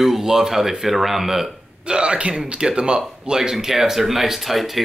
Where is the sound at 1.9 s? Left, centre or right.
Right.